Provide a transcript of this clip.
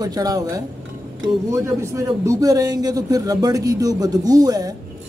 चढ़ा हुआ है, तो वो जब इसमें जब डूबे रहेंगे तो फिर रबड़ की जो बदबू है।